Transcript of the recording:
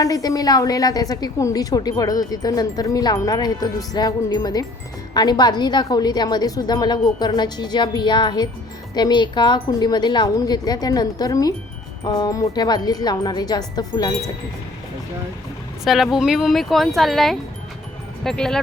इथे मी लावलेला, त्यासाठी कुंडी छोटी पडत होती, तर नंतर मी लावणार आहे तो दुसऱ्या कुंडीमध्ये. आणि बादली दाखवली, त्यामध्ये सुद्धा मला गोकर्णाची ज्या बिया आहेत त्या मी एका कुंडीमध्ये लावून घेतल्या. त्यानंतर मी मोठ्या बादलीत लावणार आहे जास्त फुलांसाठी. चला भूमी, भूमी कोण चाललाय टकल्याला?